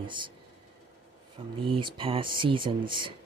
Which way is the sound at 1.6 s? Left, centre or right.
Centre.